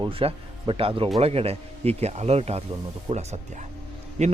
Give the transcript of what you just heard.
ಬಹುಶಃ, ಬಟ್ ಅದರ ಒಳಗಡೆ ಈಕೆ ಅಲರ್ಟ್ ಆದ್ಲು ಅನ್ನೋದು ಕೂಡ ಸತ್ಯ. ಇನ್ನು.